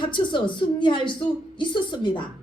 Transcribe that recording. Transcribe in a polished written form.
합쳐서 승리할 수 있었습니다.